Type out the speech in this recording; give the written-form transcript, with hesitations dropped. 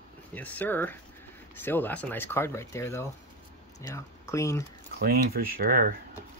Yes, sir. Still, that's a nice card right there, though. Yeah, clean. Clean for sure.